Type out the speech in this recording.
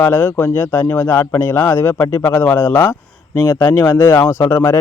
வாழைக்கு கொஞ்சம் தண்ணி வந்து ஆட் பண்ணிக்கலாம். அதுவே பட்டி பக்கத்து வாழைகள்லாம் நீங்கள் தண்ணி வந்து அவங்க சொல்கிற மாதிரியே.